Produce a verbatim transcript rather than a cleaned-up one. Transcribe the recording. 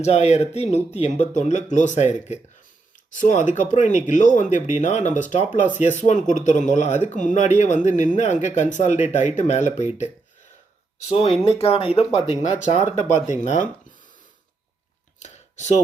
அஞ்சாயிரத்தி நூற்றி எண்பத்தொன்னில் க்ளோஸ் ஆயிருக்கு. ஸோ அதுக்கப்புறம் இன்றைக்கி லோ வந்து எப்படின்னா, நம்ம stop loss S one கொடுத்துருந்தோம்ல, அதுக்கு முன்னாடியே வந்து நின்று அங்கே கன்சாலிடேட் ஆகிட்டு மேலே போயிட்டு. ஸோ இன்றைக்கான இதை பார்த்தீங்கன்னா, சார்ட்டை பார்த்தீங்கன்னா, ஸோ.